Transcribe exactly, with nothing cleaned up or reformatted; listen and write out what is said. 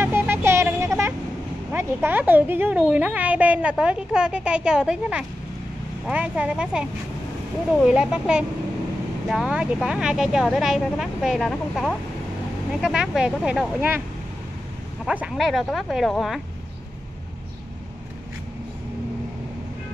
Cái mái che đâu nha các bác. Nó chỉ có từ cái dưới đùi nó hai bên là tới cái cái cây chờ tới thế này. Đấy, cho các bác xem. Dưới đùi lên bắt lên. Đó, chỉ có hai cây chờ tới đây thôi các bác, về là nó không có. Nên các bác về có thể độ nha. Mà có sẵn đây rồi các bác về độ hả?